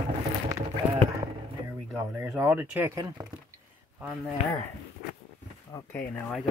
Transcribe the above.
There we go. There's all the chicken on there. Okay, now I got.